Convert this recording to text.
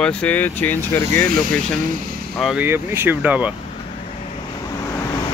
से चेंज करके लोकेशन आ गई है अपनी शिव ढाबा।